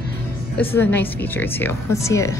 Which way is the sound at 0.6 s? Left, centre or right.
Centre.